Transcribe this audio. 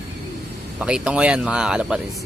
Pakita ko yan mga kalapatids.